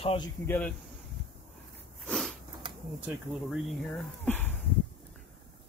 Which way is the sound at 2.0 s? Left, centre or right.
Centre.